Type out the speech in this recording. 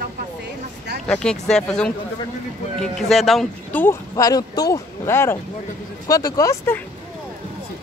Pra quem quiser fazer um... Quem quiser dar um tour, fare um tour, galera. Quanto custa?